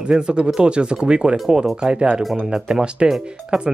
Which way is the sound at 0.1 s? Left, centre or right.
Right.